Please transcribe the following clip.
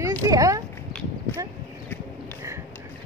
ดูสิเออ